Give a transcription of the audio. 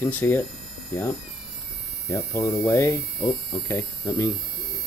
Can see it. Yeah. Yeah, pull it away. Oh, okay. Let me.